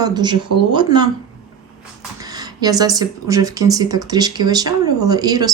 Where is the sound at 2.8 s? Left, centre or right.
Centre.